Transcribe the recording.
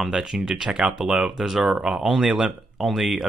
that you need to check out below. Those are only